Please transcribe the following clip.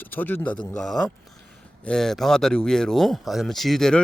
쳐준다든가, 예, 방아다리 위에로 아니면 지휘대를.